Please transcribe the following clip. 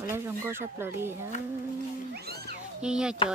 Lấy rong cô sắp lờ đi đó. Nhưng giờ.